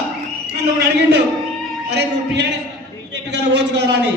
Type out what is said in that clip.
నన్ను ఒకడు అడిగిండు, అరే నువ్వు టీఆర్ఎస్ బీజేపీ కన్నా పోవచ్చు కదా అని.